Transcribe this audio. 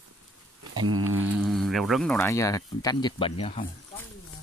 Anh rau rứng đâu nãy giờ tránh dịch bệnh chứ không.